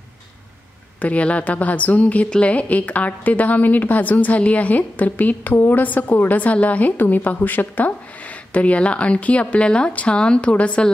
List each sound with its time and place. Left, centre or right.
1.0 s a woman's voice: left